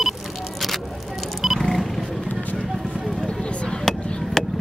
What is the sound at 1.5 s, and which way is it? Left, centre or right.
Vehicle, centre.